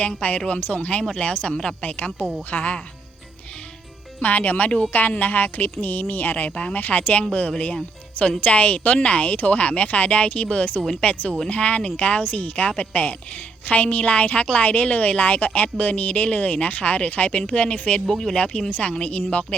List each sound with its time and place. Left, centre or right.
0.0 s speech: left
4.2 s speech: left
18.1 s speech: centre
18.3 s speech: left